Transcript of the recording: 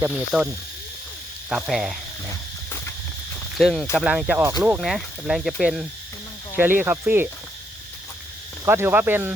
จะมีต้น กาแฟนะ ซึ่งกำลังจะออกลูกนะกำลังจะเป็น cherry coffee ก็ถือว่าเป็น